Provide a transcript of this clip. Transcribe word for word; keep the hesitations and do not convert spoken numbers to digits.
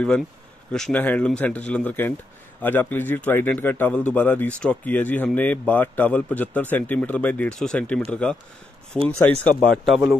One Krishna handloom centre Jalandhar Cantt. आज आपके लिए जी ट्राइडेंट का टावल दोबारा रीस्टॉक किया है जी हमने। बाथ टावल पचहत्तर सेंटीमीटर बाई डेढ़ सौ सेंटीमीटर का फुल साइज का बाथ टावल।